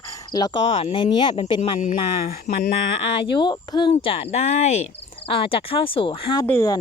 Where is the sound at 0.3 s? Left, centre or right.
Centre.